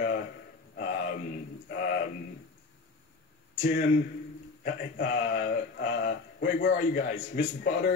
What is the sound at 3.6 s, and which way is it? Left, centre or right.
Speech, left.